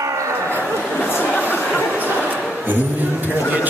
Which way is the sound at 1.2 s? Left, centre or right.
Left.